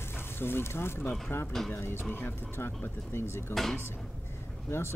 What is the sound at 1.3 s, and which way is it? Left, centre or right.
Speech, left.